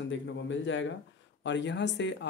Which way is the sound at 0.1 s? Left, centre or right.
Left.